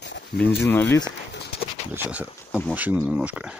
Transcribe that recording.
Бензин налит. Да сейчас от машины немножко.